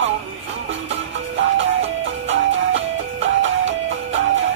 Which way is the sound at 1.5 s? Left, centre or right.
Right.